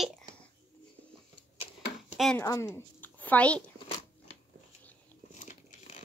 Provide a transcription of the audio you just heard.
And fight.